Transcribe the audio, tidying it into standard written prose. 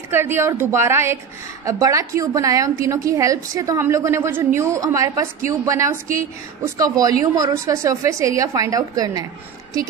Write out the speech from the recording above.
कर दिया और दोबारा एक बड़ा क्यूब बनाया उन तीनों की हेल्प से। तो हम लोगों ने वो जो न्यू हमारे पास क्यूब बना उसका वॉल्यूम और उसका surface area find out करना है, ठीक।